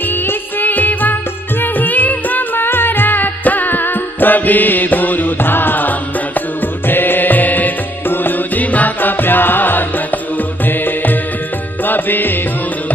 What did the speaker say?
सेवा यही हमारा काम। कभी गुरु धाम न छूटे, गुरु जी माँ का प्यार न छूटे। कभी गुरु।